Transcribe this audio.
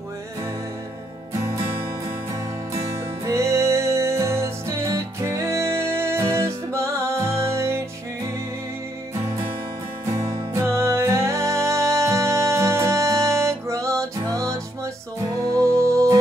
When the mist it kissed my cheek, Niagara touched my soul.